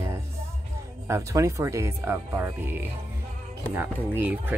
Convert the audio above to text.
Of 24 Days of Barbie. Cannot believe